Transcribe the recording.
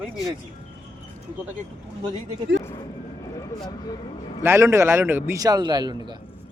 মেরেছি সুতোটাকে একটু তুললো যেই দেখেছি। লাইলন টাকা, লাইলন টাকা, বিশাল লাইলন টাকা।